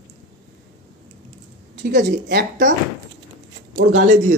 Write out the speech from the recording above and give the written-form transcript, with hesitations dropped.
ঠিক আছে, একটা ওর গালে দিয়ে।